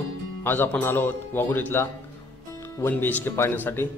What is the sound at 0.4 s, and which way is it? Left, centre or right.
A man's voice, centre.